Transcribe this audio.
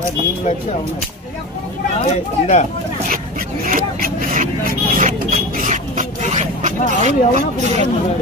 நீங்களாச்சும் அவங்க. இந்தா. அவரு எவனா கொடுக்குறாங்க.